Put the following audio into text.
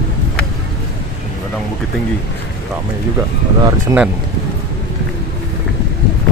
Padang Bukittinggi ramai juga pada hari Senin.